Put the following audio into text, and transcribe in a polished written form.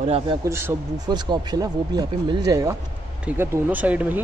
और यहाँ पे आपको जो सब वूफर्स का ऑप्शन है वो भी यहाँ पे मिल जाएगा, ठीक है, दोनों साइड में ही।